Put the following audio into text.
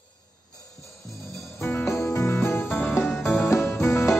(no speech)